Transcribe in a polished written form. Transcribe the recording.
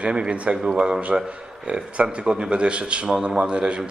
Ziemi, więc jakby uważam, że w całym tygodniu będę jeszcze trzymał normalny reżim.